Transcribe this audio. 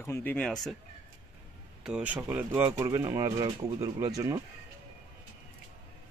এখন ডিমে আছে। তো সকলে দোয়া করবেন আমার কবুতরগুলোর জন্য।